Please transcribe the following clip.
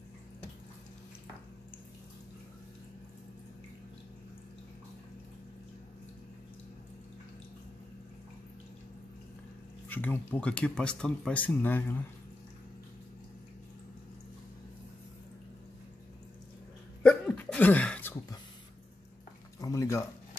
Joguei um pouco aqui, parece que parece neve, né? Desculpa. Vamos ligar.